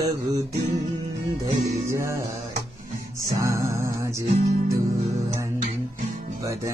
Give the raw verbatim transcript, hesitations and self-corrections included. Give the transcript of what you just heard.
दिन ढल जाए, साँझ की दुल्हन बदन।